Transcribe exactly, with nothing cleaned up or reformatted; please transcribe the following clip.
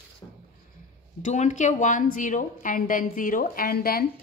Don't care one, zero and then zero and then.